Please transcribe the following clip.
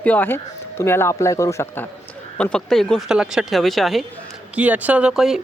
आहे, तुम्ही याला अप्लाय करू शकता. पण फक्त एक गोष्ट लक्षात ठेवायची आहे की याचा जो काही